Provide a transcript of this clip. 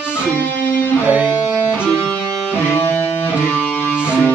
C, A, G, E, D, C.